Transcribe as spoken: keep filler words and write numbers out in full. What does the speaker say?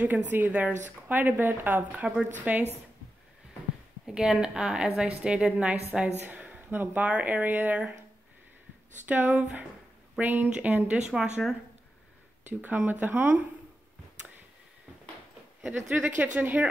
You can see there's quite a bit of cupboard space. Again, uh, as I stated, nice size little bar area there. Stove, range, and dishwasher to come with the home. Headed through the kitchen here.